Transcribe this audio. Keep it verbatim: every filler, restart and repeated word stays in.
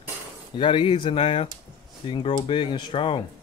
You gotta eat, Zanaya, so you can grow big and strong.